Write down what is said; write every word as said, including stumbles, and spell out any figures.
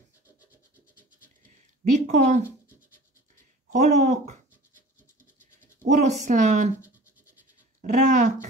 Bika, halak, oroszlán, rák.